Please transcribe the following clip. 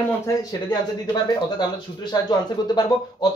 মন চায় সেটা দিয়ে আনসার দিতে পারবে, অর্থাৎ আমরা সূত্রের সাহায্যে আনসার করতে পারবো।